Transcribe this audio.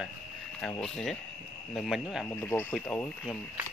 ហើយបងប្អូនឃើញទេនៅមិញអាមុនដំបូងវីដេអូខ្ញុំ។